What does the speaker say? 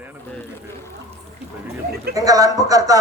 எங்கள் அன்பு கர்த்தா.